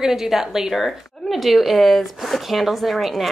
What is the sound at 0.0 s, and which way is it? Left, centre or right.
Speech, centre.